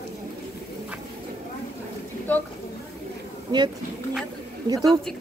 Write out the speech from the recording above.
Тик-ток? Нет. Нет. Ютуб?